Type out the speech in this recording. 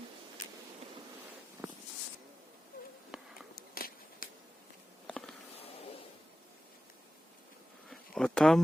Отам.